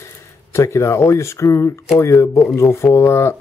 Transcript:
Take it out. All your buttons will fall out.